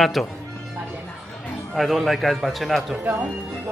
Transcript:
I don't like guys bacinato. Don't?